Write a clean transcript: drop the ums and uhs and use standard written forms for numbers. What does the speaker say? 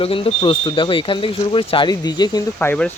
কিন্তু প্রস্তুত। দেখো এখান থেকে শুরু করে চারিদিকে কিন্তু ফাইবারের।